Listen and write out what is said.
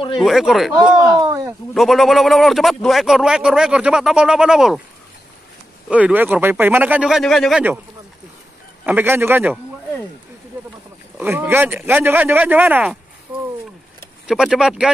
Dua ekor. Oh, ya. Dobol, dobol, dobol, dobol, cepat. Dua ekor, dua ekor, dua ekor, cepat, dobol, dobol, dobol. Oi, dua ekor, pai, pai. Mana ganjo, ganjo, ganjo, ganjo? Ambil ganjo, ganjo. Oke, ganjo, ganjo, ganjo, ganjo mana? Cepat, cepat, ganjo.